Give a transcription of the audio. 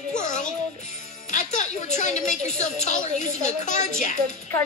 World? I thought you were trying to make yourself taller using a car jack.